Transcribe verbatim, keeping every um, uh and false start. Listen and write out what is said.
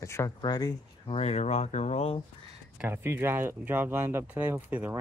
The truck ready, ready to rock and roll. Got a few jobs lined up today. Hopefully the rain.